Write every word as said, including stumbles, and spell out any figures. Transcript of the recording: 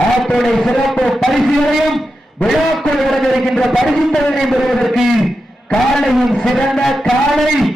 அத்துணை சிறப்பு பரிசுகளையும் விழாக்குழு வழங்க இருக்கின்ற பரிசு தொகையை பெறுவதற்கு காலையும் சிறந்த காலை.